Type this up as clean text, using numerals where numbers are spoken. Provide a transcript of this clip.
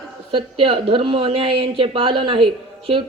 सत्य, धर्म, न्याय यांचे पालन आहे. शेवटी.